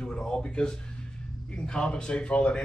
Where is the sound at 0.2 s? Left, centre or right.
Left.